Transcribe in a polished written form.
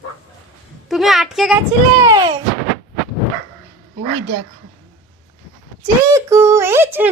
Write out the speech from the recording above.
তুমি আটকে গেছিলে। ওই দেখো চিকু, এই।